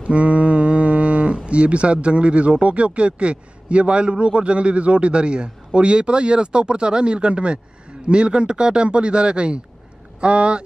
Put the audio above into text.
ये भी शायद जंगली resort. Okay okay okay, ये वाइल्ड ब्रूक और जंगली रिजॉर्ट इधर ही है। और ये पता ये रास्ता ऊपर चल रहा है नीलकंठ में, नीलकंठ का टेम्पल इधर है कहीं।